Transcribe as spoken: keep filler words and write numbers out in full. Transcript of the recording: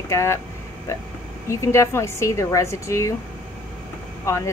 Up, but you can definitely see the residue on this.